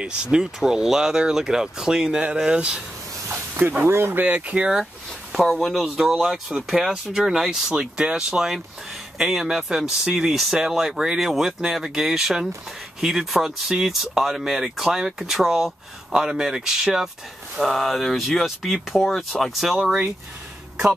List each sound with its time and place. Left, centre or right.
0.0 s speech: centre
3.3 s a sound: right
3.9 s speech: right
4.2 s speech: right
5.4 s speech: centre
5.7 s speech: centre
17.6 s speech: centre
19.0 s speech: centre
19.6 s speech: centre